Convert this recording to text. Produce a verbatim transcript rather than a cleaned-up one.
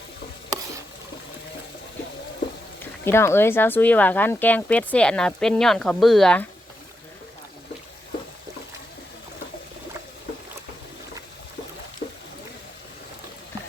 พี่น้องเอ้ยสาวซุยว่าคันแกงเป็ดเสียน่ะเป็นย้อนเขาเบื่อ